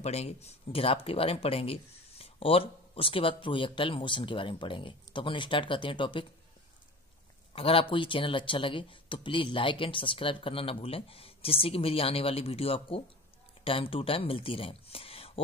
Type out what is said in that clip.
पढ़ेंगे, ग्राफ के बारे में पढ़ेंगे और उसके बाद प्रोजेक्टाइल मोशन के बारे में पढ़ेंगे। तो अपन स्टार्ट करते हैं टॉपिक। अगर आपको ये चैनल अच्छा लगे तो please like and subscribe करना ना भूलें, जिससे कि मेरी आने वाली वीडियो आपको time to time मिलती रहे।